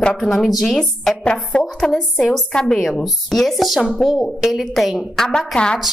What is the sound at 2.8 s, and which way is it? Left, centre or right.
A woman's voice, centre.